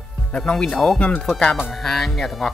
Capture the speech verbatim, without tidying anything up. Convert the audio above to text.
នៅក្នុងវីដេអូខ្ញុំនឹងធ្វើការបង្ហាញអ្នកទាំងអស់។